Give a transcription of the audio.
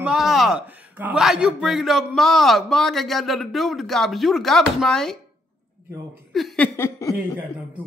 Mark, why you bringing up Mark? Mark ain't got nothing to do with the garbage. You the garbage man. Yeah, okay. He ain't got nothing to do.